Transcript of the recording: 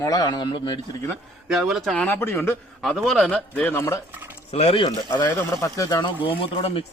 മുളകാണ് നമ്മൾ മേടിച്ചിരിക്കുന്നത്. അതുപോലെ ചാണാപ്പൊടിയുണ്ട്. അതുപോലെ തന്നെ നമ്മുടെ സ്ലറിയുണ്ട്. അതായത് നമ്മുടെ പച്ച ചാണകം ഗോമൂത്രോടെ മിക്സ്.